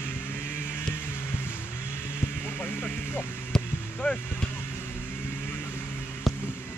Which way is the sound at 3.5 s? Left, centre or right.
Centre.